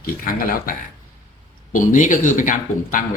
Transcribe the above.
กี่ครั้งก็แล้วแต่ ปุ่มนี้ก็คือเป็นการปุ่มตั้งเว